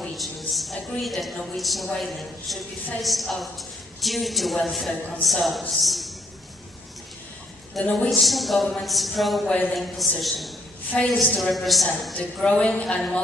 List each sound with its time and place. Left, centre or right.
0.0 s a woman's voice: centre
7.8 s a woman's voice: centre
10.9 s a woman's voice: centre
11.3 s a woman's voice: centre
12.2 s a woman's voice: centre